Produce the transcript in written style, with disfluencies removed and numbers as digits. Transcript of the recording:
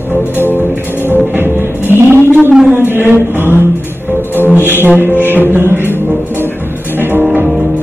I tu nagle pan mi się przydarzył.